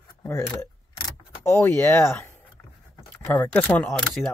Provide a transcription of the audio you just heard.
Where is it? Oh, yeah. Perfect. This one, obviously, that